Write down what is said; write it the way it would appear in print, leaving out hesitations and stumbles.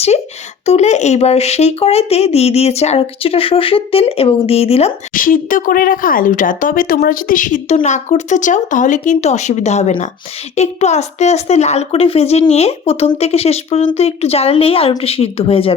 তুলে এইবার সেই কড়াইতে দিয়ে দিয়েছে আরও কিছুটা সর্ষের তেল এবং দিয়ে দিলাম সিদ্ধ করে রাখা আলুটা। তবে তোমরা যদি সিদ্ধ না করতে চাও তাহলে কিন্তু অসুবিধা হবে না। একটু আস্তে আস্তে লাল করে ভেজে নিয়ে প্রথম থেকে শেষ পর্যন্ত একটু জ্বালালেই আলুটা সিদ্ধ হয়ে যাবে।